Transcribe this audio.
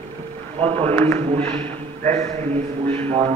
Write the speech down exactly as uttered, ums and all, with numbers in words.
Fatalizmus, pesszimizmus van.